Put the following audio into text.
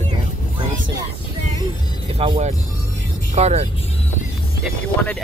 If I would. Carter, if you wanted.